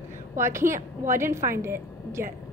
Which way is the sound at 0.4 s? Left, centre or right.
Centre.